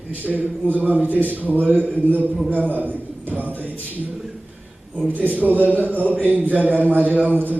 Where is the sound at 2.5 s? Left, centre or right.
Right.